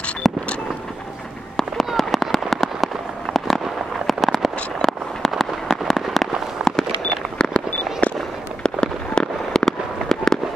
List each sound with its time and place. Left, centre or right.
0.2 s a sound: centre
2.0 s fireworks: centre
5.9 s fireworks: centre
6.6 s a sound: right
7.3 s fireworks: left
8.6 s fireworks: left
9.7 s fireworks: centre